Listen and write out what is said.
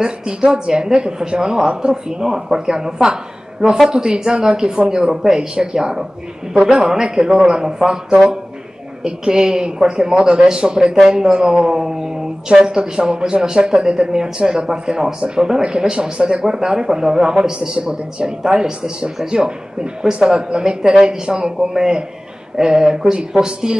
Convertito aziende che facevano altro fino a qualche anno fa. Lo ha fatto utilizzando anche i fondi europei, sia chiaro. Il problema non è che loro l'hanno fatto e che in qualche modo adesso pretendono un certo, diciamo così, una certa determinazione da parte nostra. Il problema è che noi siamo stati a guardare quando avevamo le stesse potenzialità e le stesse occasioni. Quindi questa la metterei, diciamo, come così, postilla.